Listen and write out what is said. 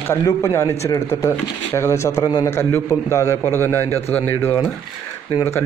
കല്ലുപ്പ് ഞാൻ ഇച്ചിരി എടുത്തിട്ട് ഏകദേശം അത്രയും തന്നെ കല്ലുപ്പും അതേപോലെ തന്നെ അതിന്റെ അകത്ത് തന്നെ ഇടുകയാണ്. നിങ്ങൾ.